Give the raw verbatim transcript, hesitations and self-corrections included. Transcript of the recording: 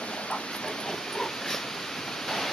(no speech)